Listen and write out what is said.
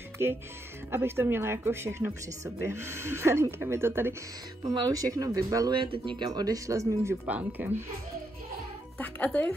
Abych to měla jako všechno při sobě. Marinka mi to tady pomalu všechno vybaluje, teď někam odešla s mým župánkem. Tak a to je